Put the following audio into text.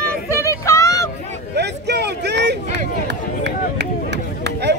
City Coach! Let's go, D! Hey,